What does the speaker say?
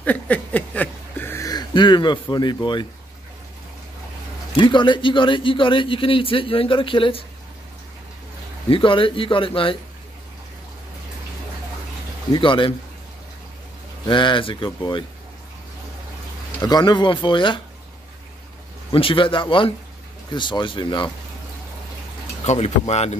You're my funny boy. You got it, you got it, you got it. You can eat it. You ain't got to kill it. You got it, you got it, mate. You got him. There's a good boy. I got another one for you. Once you've ate that one, look at the size of him now. I can't really put my hand in.